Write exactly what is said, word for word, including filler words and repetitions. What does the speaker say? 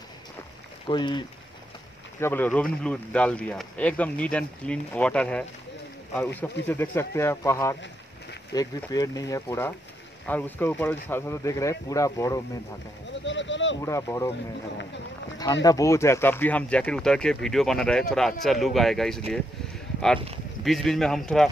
कोई क्या बोले रोबिन ब्लू डाल दिया। एकदम neat and clean water है। और उसका पीछे देख सकते हैं पहाड़, एक भी पेड़ नहीं है पूरा। और उसका ऊपर जो साथ साथ देख रहे हैं पूरा बर्फ में ढका है, पूरा बर्फ में भरा है। ठंडा बहुत है, तब भी हम जैकेट उतार के वीडियो बना रहे हैं, थोड़ा अच्छा लुक आएगा इसलिए। और बीच बीच में हम थोड़ा।